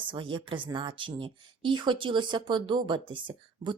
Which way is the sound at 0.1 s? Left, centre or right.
Right.